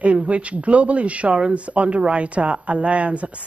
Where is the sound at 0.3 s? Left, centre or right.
Right.